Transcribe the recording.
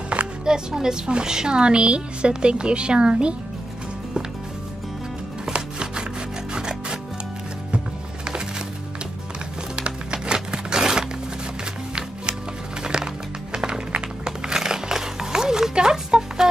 This one is from Shawnee, so thank you, Shawnee. Oh, you got stuff.